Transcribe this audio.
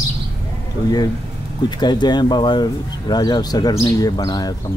तो ये कुछ कहते हैं बाबा राजा सगर ने ये बनाया था।